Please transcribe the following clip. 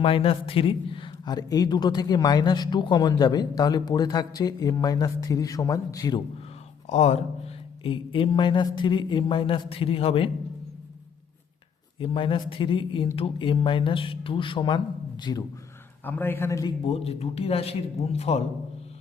Minus three, আর এই দুটো থেকে minus two common যাবে, তাহলে পড়ে থাকছে M minus three সমান জিরো। অর এই m minus three m minus three হবে m minus three into m minus two সমান জিরো। আমরা এখানে লিখব যে দুটি রাশির গুণফল।